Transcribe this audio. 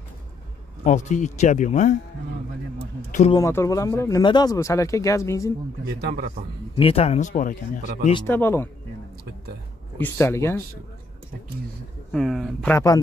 6.2 объем, ha? Turbo motor bilan bular. Nimada hozir bu? Solarka, gaz, benzin? Metan, propan. Metanimiz bor ekan, yaxshi. Nechta balon? Bitta. 100 talik, ha? Propan.